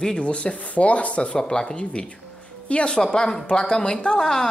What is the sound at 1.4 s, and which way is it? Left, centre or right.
A woman's voice, centre.